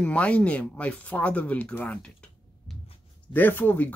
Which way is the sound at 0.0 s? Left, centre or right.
Centre.